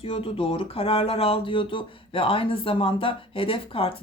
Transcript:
Diyordu, doğru kararlar al diyordu ve aynı zamanda hedef kartı.